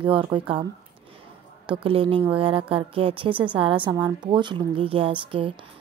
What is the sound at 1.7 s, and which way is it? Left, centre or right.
A woman's voice, right.